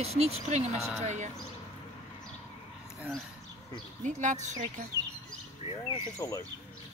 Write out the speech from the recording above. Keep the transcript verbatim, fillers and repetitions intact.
Is niet springen met z'n tweeën. Ja. Niet laten schrikken. Ja, ik vind het wel leuk.